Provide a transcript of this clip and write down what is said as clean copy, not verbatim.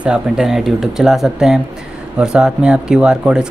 से आप internet YouTube चला सकते हैं। और साथ में आप QR code.